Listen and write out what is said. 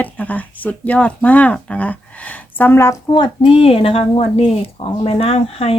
นะคะ สุดยอดมากนะคะ สำหรับงวดนี้นะคะ งวดนี้ของแม่นางไฮ